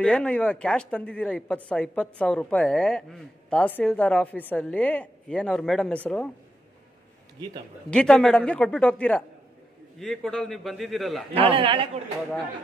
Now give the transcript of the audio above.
ಏನು ಇವಾಗ ಕ್ಯಾಶ್ ತಂದಿದ್ದೀರಾ 20,000 ರೂಪಾಯಿ ತಹಸೀಲ್ದಾರ್ ಆಫೀಸಲ್ಲಿ. ಏನು ಅವ್ರ ಮೇಡಮ್ ಹೆಸರು? ಗೀತಾ ಮೇಡಮ್ಗೆ ಕೊಟ್ಬಿಟ್ಟು ಹೋಗ್ತೀರಾ? ಈ ಕೊಡಲ್ ನೀವು ಬಂದಿದ್ದೀರಲ್ಲ. ಹೌದಾ?